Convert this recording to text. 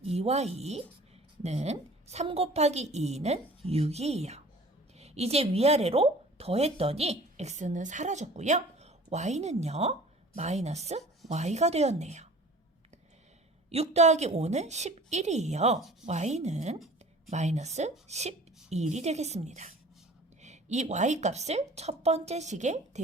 2y는 3 곱하기 2는 6이에요. 이제 위아래로 더했더니 x는 사라졌고요. y는요, 마이너스 y가 되었네요. 6 더하기 5는 11이에요. y는 마이너스 11이 되겠습니다. 이 y 값을 첫 번째 식에